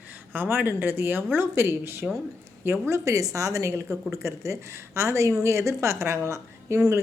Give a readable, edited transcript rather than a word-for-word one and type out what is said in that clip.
அவார்டுன்றது எவ்வளோ பெரிய விஷயம், எவ்வளோ பெரிய சாதனைகளுக்கு கொடுக்கறது. அதை இவங்க எதிர்பார்க்குறாங்களாம். இவங்களுக்கு.